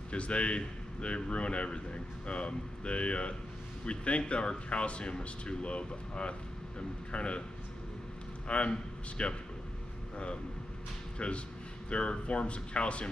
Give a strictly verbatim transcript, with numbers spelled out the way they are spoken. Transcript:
Because they they ruin everything. Um, they uh, we think that our calcium is too low, but I am kind of I'm skeptical because um, there are forms of calcium.